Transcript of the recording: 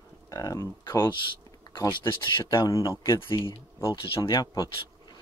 caused this to shut down and not give the voltage on the output.